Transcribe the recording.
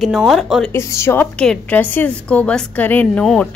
Ignore और इस shop के ड्रेसेस को बस करें नोट।